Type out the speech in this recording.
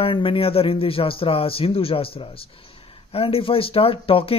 And many other Hindi Shastras, Hindu Shastras. And if I start talking